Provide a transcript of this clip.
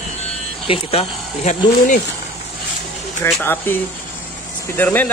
Oke, kita lihat dulu nih kereta api Spiderman.